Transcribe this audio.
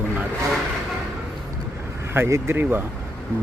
ఉన్నారు. హయగ్రీవ.